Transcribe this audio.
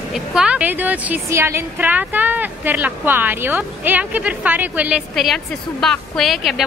E qua credo ci sia l'entrata per l'acquario e anche per fare quelle esperienze subacquee che abbiamo.